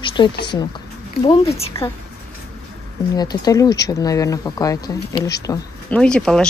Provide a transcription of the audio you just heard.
Что это, сынок? Бомбочка. Нет, это люча, наверное, какая-то. Или что? Ну, иди положи.